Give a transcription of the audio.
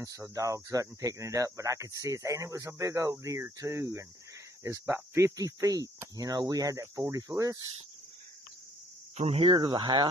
So the dogs wasn't picking it up, but I could see it, and it was a big old deer too, and it's about 50 feet. You know, we had that 40 foot. From here to the house.